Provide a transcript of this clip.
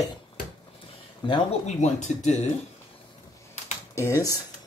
Now what we want to do is